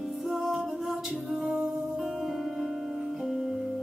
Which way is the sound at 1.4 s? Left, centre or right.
Centre.